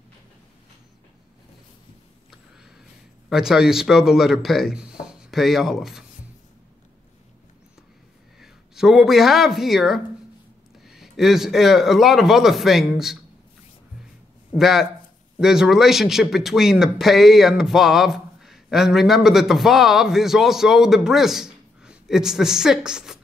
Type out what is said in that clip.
That's how you spell the letter Pei, Pei Aleph. So what we have here is a lot of other things that there's a relationship between the Pei and the Vav. And remember that the Vav is also the bris. It's the sixth.